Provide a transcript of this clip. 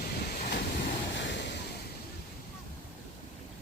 (no speech)